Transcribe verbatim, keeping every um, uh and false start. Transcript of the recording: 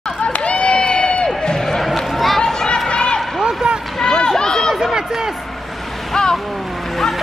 Vas-y, vas-y, vas-y, Mathis! Oh.